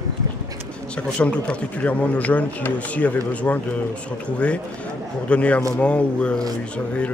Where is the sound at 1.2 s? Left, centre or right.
Centre.